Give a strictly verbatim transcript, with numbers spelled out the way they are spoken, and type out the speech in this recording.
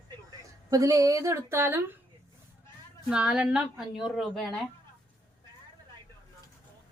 അപ്പൊ ഇതിൽ ഏതെടുത്താലും നാലെണ്ണം അഞ്ഞൂറ് രൂപയാണേ.